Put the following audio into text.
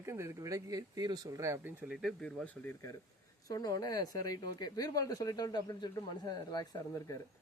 இந்த இதுக்கு விடைக்கு தீர்வு சொல்கிறேன் அப்படின்னு சொல்லிட்டு பீர்பால் சொல்லியிருக்காரு. சொன்ன உடனே சரி ரைட் ஓகே பீர்பால்கிட்ட சொல்லிட்டோம் அப்படின்னு சொல்லிட்டு மனுஷன் ரிலாக்ஸாக இருந்திருக்காரு.